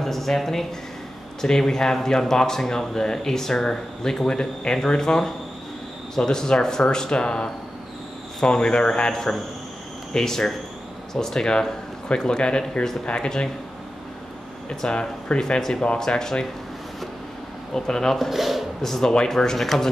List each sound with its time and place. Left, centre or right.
0.0 s speech: centre; by 9.1 s left
9.1 s speech: centre
14.8 s speech: left
17.7 s speech: centre
18.1 s speech: centre
18.8 s speech: centre